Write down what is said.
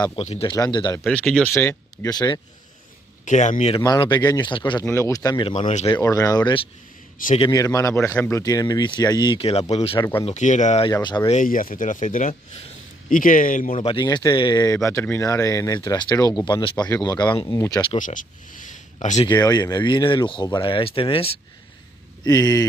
Con cinta aislante y tal. Pero es que yo sé que a mi hermano pequeño estas cosas no le gustan, mi hermano es de ordenadores. Sé que mi hermana, por ejemplo, tiene mi bici allí, que la puede usar cuando quiera, ya lo sabe ella, etcétera, etcétera. Y que el monopatín este va a terminar en el trastero ocupando espacio como acaban muchas cosas. Así que, oye, me viene de lujo para este mes. Y